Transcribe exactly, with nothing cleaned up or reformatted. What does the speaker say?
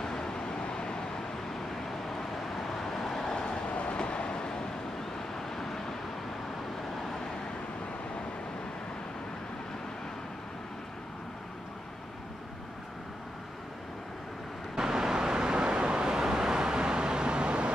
(no speech)